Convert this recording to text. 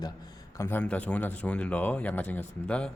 감사합니다. 좋은 장사 좋은 딜러 양가정이었습니다.